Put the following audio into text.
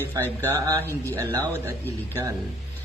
5 GAA, hindi allowed at illegal.